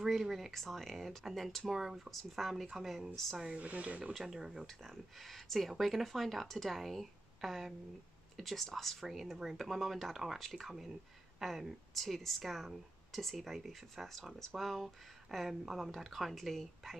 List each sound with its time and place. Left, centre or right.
0.0 s speech: centre
0.5 s speech: centre
1.7 s speech: centre
3.5 s speech: right
4.2 s speech: centre
4.8 s speech: centre